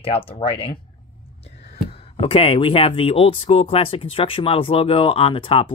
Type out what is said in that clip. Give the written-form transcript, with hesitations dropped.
Out the writing. Okay, we have the old school Classic Construction Models logo on the top